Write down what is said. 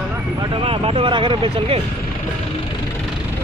बाटोमा राखेर बेच्छन् के।